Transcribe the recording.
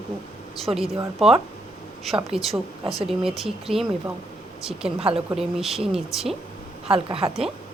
ছড়িয়ে দেওয়ার পর সব কিছু কাসুরি মেথি, ক্রিম এবং চিকেন ভালো করে মিশিয়ে নিচ্ছি হালকা হাতে।